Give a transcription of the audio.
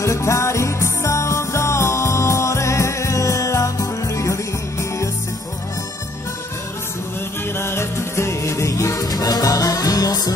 Le Cadix s'endort et la plus jolie, c'est toi. Le souvenir d'un rêve tout éveillé, un paradis en.